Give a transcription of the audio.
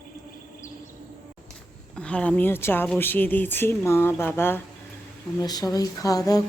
আর আমিও চা বসিয়ে দিয়েছি, মা বাবা আমরা সবাই খাওয়া দাওয়া।